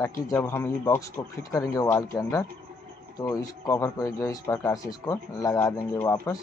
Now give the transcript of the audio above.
ताकि जब हम ये बॉक्स को फिट करेंगे वॉल के अंदर तो इस कवर को जो इस प्रकार से इसको लगा देंगे वापस।